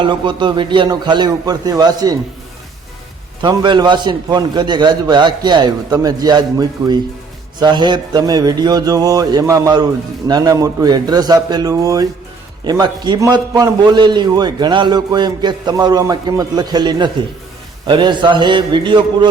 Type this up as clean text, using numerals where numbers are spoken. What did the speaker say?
લોકો તો વિડીયાનું ખાલી ઉપરથી વાંચીને, થંબનેલ વાંચીને ફોન કરીએ કે રાજુભાઈ, આ ક્યાં આવ્યું તમે જે આજ મૂક્યું ઈ? સાહેબ, તમે વિડીયો જોવો, એમાં મારું નાના મોટું એડ્રેસ આપેલું હોય, એમાં કિંમત પણ બોલેલી હોય. ઘણા લોકો એમ કે તમારું આમાં કિંમત લખેલી નથી. અરે સાહેબ, વિડીયો પૂરો.